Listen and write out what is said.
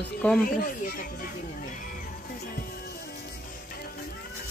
Compras.